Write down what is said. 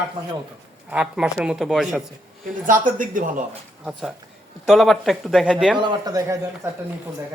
8 মাসের মতো। 8 মাসের মতো বয়স আছে। কিন্তু জাতের দিক দিয়ে ভালো হবে। আচ্ছা, তলাবারটা একটু দেখাই দেন। তলাবারটা দেখাই দেন, চারটা নিপুল দেখাই।